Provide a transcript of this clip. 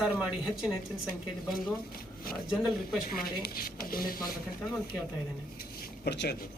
ಮಾಡಿ ಹೆಚ್ಚಿನ ಹೆಚ್ಚಿನ ಸಂಖ್ಯೆಯಲ್ಲಿ ಬಂದು ಜನರಲ್ ರಿಕ್ವೆಸ್ಟ್ ಮಾಡಿ ಡೊನೇಟ್ ಮಾಡ್ಬೇಕಂತ ಒಂದು ಕೇಳ್ತಾ ಇದ್ದೇನೆ. ಪರಿಚಯ.